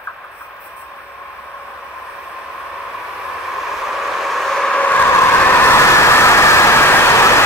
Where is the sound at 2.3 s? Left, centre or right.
Centre.